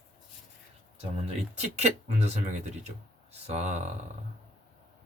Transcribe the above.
자, 먼저 이 티켓 먼저 설명해 드리죠. 싸.